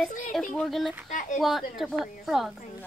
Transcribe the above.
If we're gonna want to put frogs in them.